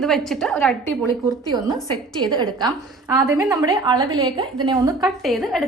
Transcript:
ഇത് വെച്ചിട്ട് ഒരു അടിപൊളി കുർത്തി ഒന്ന് സെറ്റ് ചെയ്ത് എടുക്കാം. ആദ്യമേ നമ്മുടെ അളവിലേക്ക് ഇതിനെ ഒന്ന് കട്ട് ചെയ്ത് എടുക്കാം.